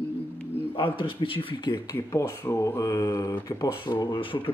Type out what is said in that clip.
Altre specifiche che posso sottolineare.